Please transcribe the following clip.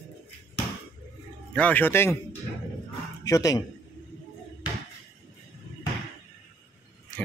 Go, shooting. Shooting.